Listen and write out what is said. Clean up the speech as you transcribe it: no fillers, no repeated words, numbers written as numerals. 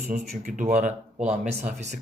Çünkü duvara olan mesafesi.